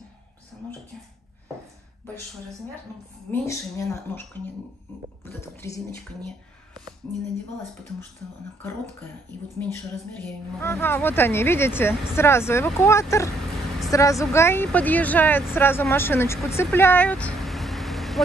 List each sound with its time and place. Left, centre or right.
3.3 s speech: centre
5.4 s speech: centre
7.1 s speech: centre
10.2 s speech: centre